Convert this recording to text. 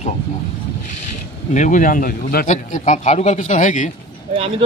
मेरे को जान दो उधर से। एक खाड़ू कल किसका है कि?